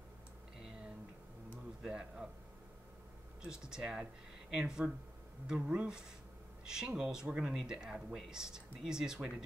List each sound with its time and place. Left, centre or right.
1.8 s speech: centre
3.4 s speech: centre